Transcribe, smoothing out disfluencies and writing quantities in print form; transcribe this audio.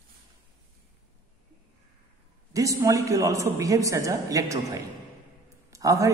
This molecule also behaves as an electrophile. However,